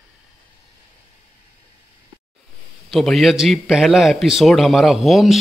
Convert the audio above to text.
तो भैया जी पहला एपिसोड हमारा होम।